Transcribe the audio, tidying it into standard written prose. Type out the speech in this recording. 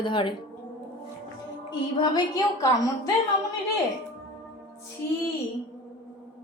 ধরে। এইভাবে কেউ কামড় দেয় মামুনি রে? ছি।